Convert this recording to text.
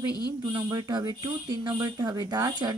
In, 2 নম্বরটা হবে two, 3 নম্বরটা হবে দা, 4।